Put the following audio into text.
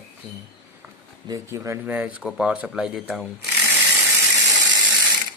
देखिए फ्रेंड्स, मैं इसको पावर सप्लाई देता हूँ।